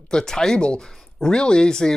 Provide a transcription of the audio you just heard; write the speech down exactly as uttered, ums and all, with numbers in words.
the table really easy.